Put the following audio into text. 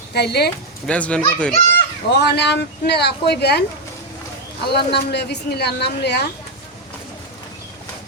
তাইলে বেচবেন কত হইলে? ওখানে আপনারা কইবেন আল্লাহর নাম লইয়া, বিসমিল্লাহর নাম লইয়া।